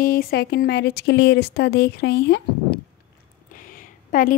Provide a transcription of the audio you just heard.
Second marriage के लिए रिश्ता देख रही हैं। पहली।